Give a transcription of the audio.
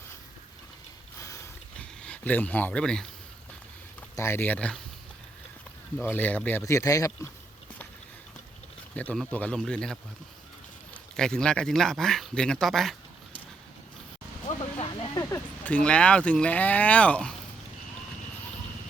เริ่มหอบได้ปะเนี่ย ตายแดดนะ ดอแหลกับแดดประเทศไทยครับ เดี๋ยวตัวน้องตัวกันล่มลื่นนะครับ ใกล้ถึงละใกล้ถึงละปะเดินกันต่อไป ถึงแล้วถึงแล้ว